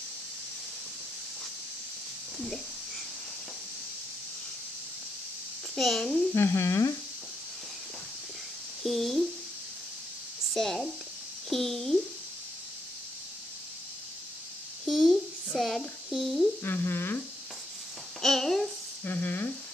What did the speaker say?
Then he said he is.